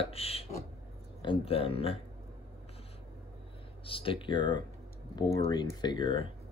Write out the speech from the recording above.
And then stick your Wolverine figure.